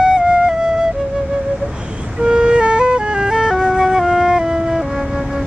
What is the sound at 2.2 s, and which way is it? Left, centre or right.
Music, right.